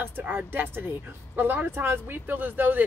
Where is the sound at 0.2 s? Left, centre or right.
Right.